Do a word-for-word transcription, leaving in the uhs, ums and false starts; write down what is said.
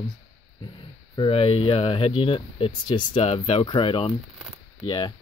For a uh, head unit, it's just uh, Velcroed on. Yeah.